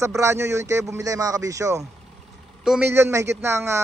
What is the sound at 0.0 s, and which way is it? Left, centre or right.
A man's voice, centre.